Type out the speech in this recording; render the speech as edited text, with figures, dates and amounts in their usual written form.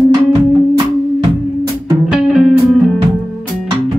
(no speech)